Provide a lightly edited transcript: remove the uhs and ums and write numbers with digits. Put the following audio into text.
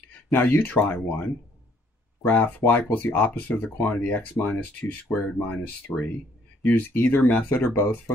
Now you try one. Graph y equals the opposite of the quantity x minus 2 squared minus 3. Use either method or both for